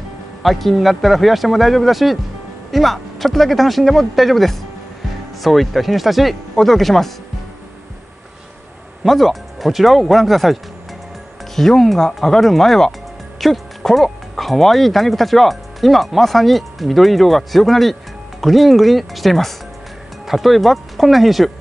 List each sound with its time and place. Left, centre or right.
0.4 s speech: centre
9.0 s speech: centre